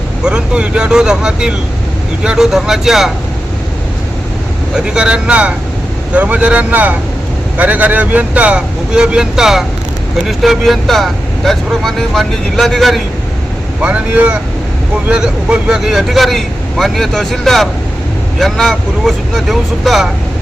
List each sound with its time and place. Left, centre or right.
0.2 s speech: centre
4.7 s speech: centre
13.8 s speech: centre